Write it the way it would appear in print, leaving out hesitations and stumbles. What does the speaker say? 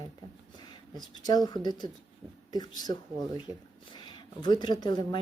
Почали ходити до тих психологів, витратили майже.